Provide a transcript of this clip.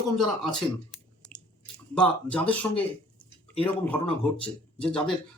এরকম যারা আছেন বা যাদের সঙ্গে এরকম ঘটনা ঘটছে, যে যাদের